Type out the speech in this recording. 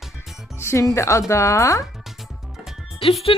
Şimdi Ada üstünü